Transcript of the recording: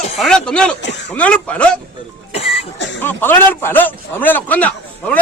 12, 900, 900 రూపాయలు, 13 రూపాయలు, 13,100.